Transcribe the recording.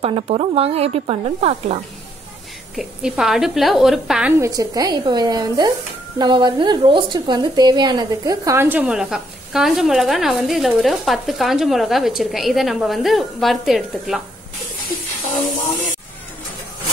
பண்ண போகிறோம். வாங்க எப்படி பண்ணுறேன்னு பார்க்கலாம். ஓகே, இப்போ அடுப்பில் ஒரு பேன் வச்சுருக்கேன். இப்போ வந்து நம்ம வந்து ரோஸ்ட்டுக்கு வந்து தேவையானதுக்கு காஞ்ச மிளகா நான் வந்து இதில் ஒரு 10 காஞ்ச மிளகா வச்சுருக்கேன். இதை நம்ம வந்து வறுத்து எடுத்துக்கலாம்.